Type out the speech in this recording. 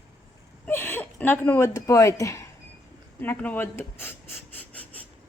నాకు నువ్వు వద్దు పో అయితే, నాకు నువ్వు వద్దు.